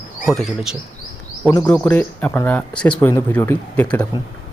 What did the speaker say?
হতে চলেছে। অনুগ্রহ করে আপনারা শেষ পর্যন্ত ভিডিওটি দেখতে থাকুন।